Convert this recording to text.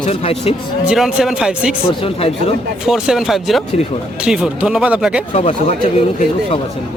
756। 01756। 4750। 4750। 34। 34। ধন্যবাদ আপনাকে। সব আছে, হোয়াটসঅ্যাপ এবং ফেসবুক সব আছে।